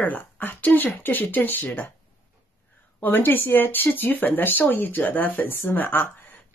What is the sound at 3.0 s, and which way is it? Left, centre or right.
Speech, left.